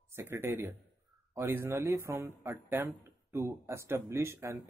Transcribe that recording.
Secretariat. Originally from attempt to establish an